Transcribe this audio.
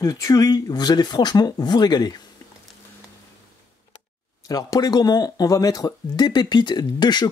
Une tuerie, vous allez franchement vous régaler. Alors pour les gourmands, on va mettre des pépites de chocolat.